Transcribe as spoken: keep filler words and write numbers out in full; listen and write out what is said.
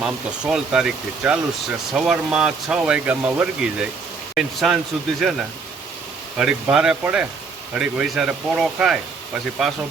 આમ તો સોળ તારીખથી ચાલુ જ છે. સવારમાં છ વાગ્યામાં વર્ગી જાય, સાંજ સુધી છે ને ઘડીક ભારે પડે, ઘડીક વૈસારે પોરો ખાય, પછી પાછો.